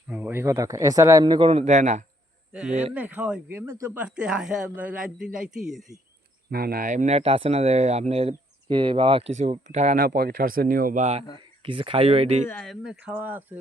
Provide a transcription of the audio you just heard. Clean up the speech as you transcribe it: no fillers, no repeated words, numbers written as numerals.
ও, এই কথা। এছাড়া এমনি কোনো দেয় না? এমনি খাওয়াই, এমনি তো বাড়তে রাত দিন আইতেই আছি। না না, এমনি একটা আছে না যে আপনার কি বাবা কিছু টাকা নাও, পকেট খরচ নিও বা কিছু খাইও এটি। এমনি খাওয়া আছে।